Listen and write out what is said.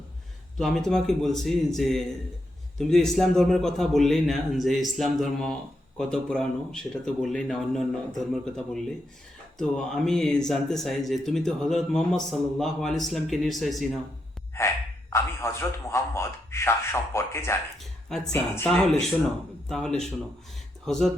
তো আমি তোমাকে বলছি যে তুমি তো ইসলাম ধর্মের কথা বললেই না, যে ইসলাম ধর্ম কত পুরানো সেটা তো বললেই না, অন্য অন্য ধর্মের কথা বললেই। তো আমি জানতে চাই যে তুমি তো হযরত মুহাম্মদ সাল্লাল্লাহু আলাইহি ইসলামকে নিশ্চয় চিনো। হ্যাঁ, আমি হজরত মুহাম্মদ শাহ সম্পর্কে জানি। তিনি ছিলেন আচ্ছা, তাহলে শোনো, হযরত।